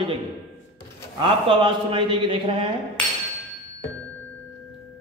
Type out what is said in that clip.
देगी, आपको आवाज़ सुनाई देगी, देख रहे हैं।